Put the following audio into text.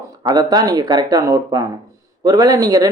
அதைத்தான் நீங்கள் கரெக்டாக நோட் பண்ணணும். ஒருவேளை நீங்கள்